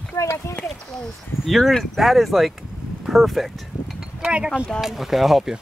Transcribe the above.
Greg, I can't get it closed. That is perfect. Greg, I'm done. Okay, I'll help you.